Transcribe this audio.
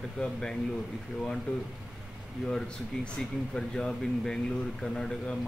Bangalore. If you want to, you are seeking for job in Bangalore, Karnataka,